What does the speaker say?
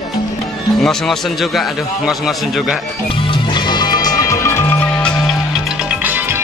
Ngos-ngosan juga, aduh, ngos-ngosan juga.